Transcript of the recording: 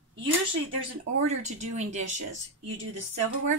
Usually there's an order to doing dishes. You do the silverware